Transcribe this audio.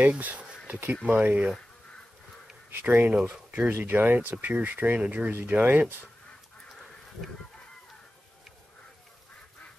Eggs to keep my strain of Jersey Giants, a pure strain of Jersey Giants.